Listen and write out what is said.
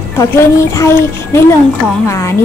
ประเพณีไทยในเรื่องของนิ